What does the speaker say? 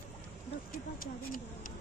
10 के पास ज़्यादा।